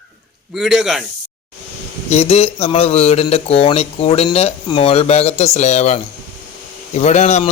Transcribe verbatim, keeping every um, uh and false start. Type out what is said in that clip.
Video കാണി. ഇത് നമ്മളെ വീടിന്റെ കോണിക്കൂടിന്റെ മുകൾ ഭാഗത്തെ സ്ലാബാണ്. ഇവിടെയാണ് നമ്മൾ.